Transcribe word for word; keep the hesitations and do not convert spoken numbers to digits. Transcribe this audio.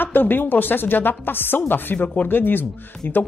Há também um processo de adaptação da fibra com o organismo. Então,